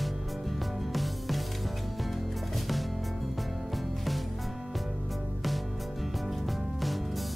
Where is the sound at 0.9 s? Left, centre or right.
Centre.